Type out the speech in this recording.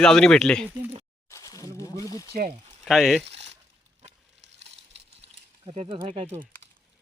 अजूनही भेटले. गुलगुच्छ आहे. काय आहे? का त्याचाच आहे काय तो?